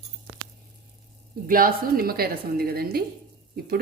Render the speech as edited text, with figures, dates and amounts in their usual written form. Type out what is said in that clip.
Glass నిమ్మకాయ రసం ఉంది కదండి, ఇప్పుడు.